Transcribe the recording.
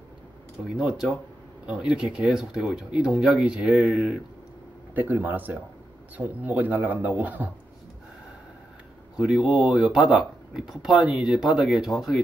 여기 넣었죠? 이렇게 계속 되고 있죠. 이 동작이 제일 댓글이 많았어요. 손모가지 날아간다고. 그리고 이 바닥, 이 포판이 이제 바닥에 정확하게.